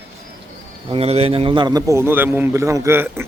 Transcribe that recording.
അങ്ങനെ ദേ ഞങ്ങൾ നടന്ന് പോകുന്നു. ദേ മുമ്പിൽ നമുക്ക്